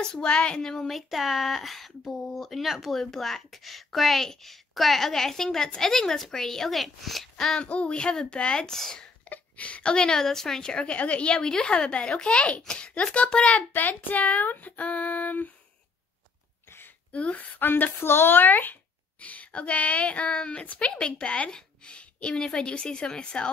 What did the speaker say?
This white, and then we'll make that blue, not blue, black. Gray, gray. Okay, I think that's pretty. Okay. Oh, we have a bed. Okay, no, that's furniture. Okay, yeah, we do have a bed. Okay, let's go put our bed down. Oof, on the floor. Okay, it's a pretty big bed, even if I do say so myself.